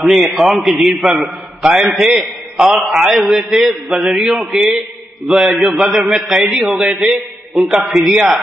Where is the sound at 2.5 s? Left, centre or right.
Centre.